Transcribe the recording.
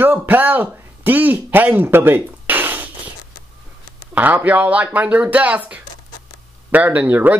Your pal, the Hand Puppet. I hope you all like my new desk. Better than your original.